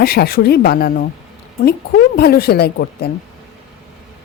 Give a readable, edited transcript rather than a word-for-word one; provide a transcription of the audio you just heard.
শাশুড়ির বানানো, উনি খুব ভালো সেলাই করতেন।